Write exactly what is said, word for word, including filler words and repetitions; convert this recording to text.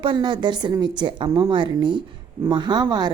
రూపంలో దర్శనమిచ్చే అమ్మవారిని మహావార.